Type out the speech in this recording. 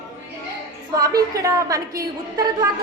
స్వామి ఇక్కడ మనకి ఉత్తర ద్వార.